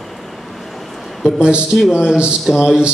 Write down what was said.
But my sterile sky.